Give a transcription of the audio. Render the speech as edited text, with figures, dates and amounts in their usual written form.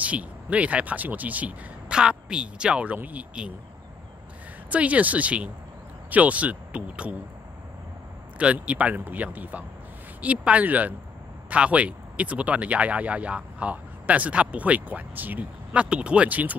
器，那一台柏青哥机器，它比较容易赢。这一件事情就是赌徒跟一般人不一样的地方。一般人他会一直不断的压压压压，哈，但是他不会管几率。那赌徒很清楚。